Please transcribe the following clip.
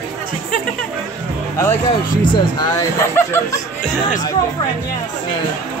I like how she says hi and then he says His girlfriend, yes.